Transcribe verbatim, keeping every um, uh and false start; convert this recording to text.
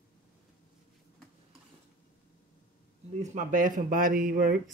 These my Bath and Body Works.